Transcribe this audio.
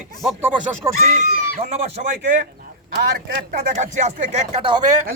বক্তব্য শেষ করছি। ধন্যবাদ সবাইকে। আর কেকটা দেখাচ্ছি, আজকে কেক কাটা হবে।